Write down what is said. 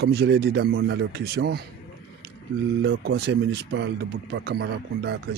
Comme je l'ai dit dans mon allocution, le conseil municipal de Boutoupa Camaracounda que